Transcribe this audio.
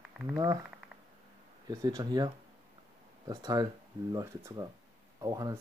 Na, ihr seht schon hier, das Teil leuchtet sogar. Auch eine